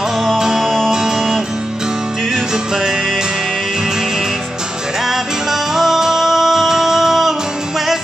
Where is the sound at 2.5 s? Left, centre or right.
Centre.